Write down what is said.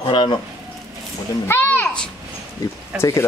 You take it.